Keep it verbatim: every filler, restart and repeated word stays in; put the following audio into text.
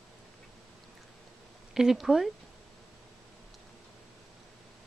Is it good?